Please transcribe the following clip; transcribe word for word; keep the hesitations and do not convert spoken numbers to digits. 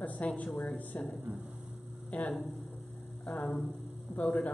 A sanctuary synod, and um, voted.